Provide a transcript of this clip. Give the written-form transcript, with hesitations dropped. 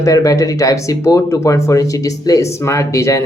Battery, type C port, 2.4 inch display, smart design.